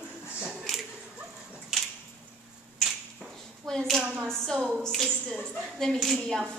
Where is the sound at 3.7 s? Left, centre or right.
Centre.